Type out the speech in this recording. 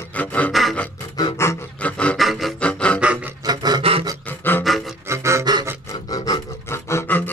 (no speech)